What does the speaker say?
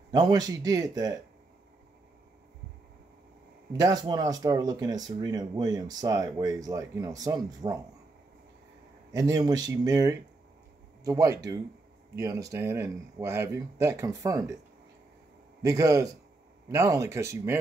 Now, when she did that, that's when I started looking at Serena Williams sideways, like, you know, something's wrong. And then when she married the white dude, you understand, and what have you, that confirmed it. Because not only because she married